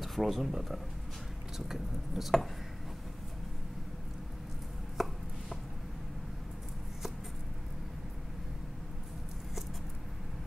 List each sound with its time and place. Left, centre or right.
0.0 s speech: centre
5.0 s chopping: centre